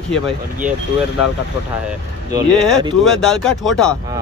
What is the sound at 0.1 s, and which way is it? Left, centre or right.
Speech, centre.